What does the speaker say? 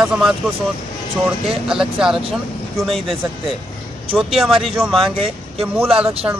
समाज को छोड़ के अलग से आरक्षण क्यों नहीं दे सकते। चौथी हमारी जो मांग है कि मूल आरक्षण।